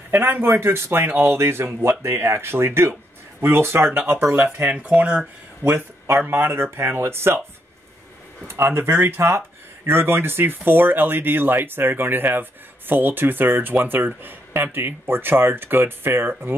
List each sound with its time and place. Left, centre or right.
0.1 s speech: right
4.7 s dishes: right
5.6 s speech: right
8.5 s speech: right